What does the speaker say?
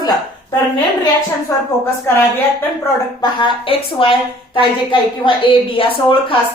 तर name रिॲक्शन्सवर focus करा, reactant product पहा, एक्स वाय काय जे काही किंवा ए बी असं ओळखा.